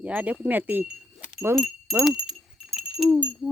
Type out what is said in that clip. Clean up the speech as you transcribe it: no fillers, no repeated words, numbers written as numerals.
อย่าเดี๋ยวคุณแม่ตี เบิ้งเบิ้ง